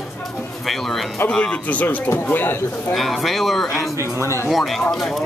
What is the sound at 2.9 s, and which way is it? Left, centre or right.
Speech, centre.